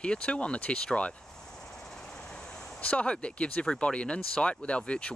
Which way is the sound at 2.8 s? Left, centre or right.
Left.